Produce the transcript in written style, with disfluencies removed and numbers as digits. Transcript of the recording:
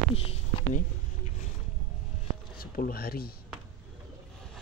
Ih, ini 10 hari.